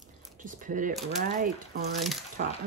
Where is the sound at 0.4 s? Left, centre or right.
Right.